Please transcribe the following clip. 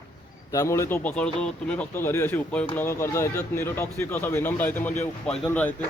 त्यामुळे तो पकडतो. तुम्ही फक्त घरी अशी उपयोग नका करता. याच्यात न्यूरोटॉक्सिक असा वेनम राहते, म्हणजे पॉयझन राहते.